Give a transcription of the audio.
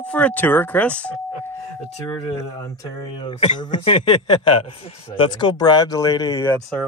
For a tour, Chris? A tour to Ontario Service? Yeah. Let's go bribe the lady at service.